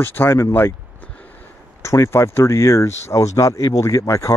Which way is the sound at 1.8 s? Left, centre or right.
Left.